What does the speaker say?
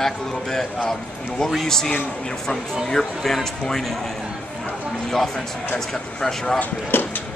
Back a little bit. What were you seeing, from your vantage point, and I mean, the offense, you guys kept the pressure up.